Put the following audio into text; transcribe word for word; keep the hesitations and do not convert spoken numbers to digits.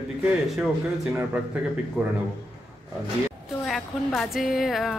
দিকে এসে ওকে চিনার পার্ক থেকে পিক করে নেবো। আর দিয়ে তো এখন বাজে।